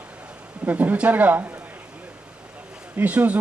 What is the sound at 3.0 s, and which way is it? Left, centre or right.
Speech, right.